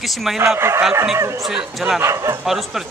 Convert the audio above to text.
किसी महिला को काल्पनिक रूप से जलाना और उस पर।